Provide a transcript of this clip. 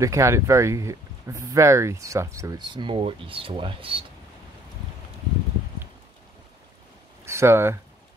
Looking at it very, very subtle, it's more east-west. So,